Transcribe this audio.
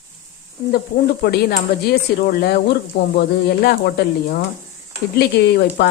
இந்த பூண்டு பொடி நம்ம ஜிஎஸ்டி ரோடில் ஊருக்கு போகும்போது எல்லா ஹோட்டல்லையும் இட்லிக்கு வைப்பாங்க.